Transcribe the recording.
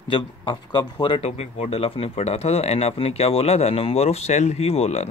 जब आपका Bohr atomic model आपने पढ़ा था तो एन आपने क्या बोला था, number of cell ही बोला था।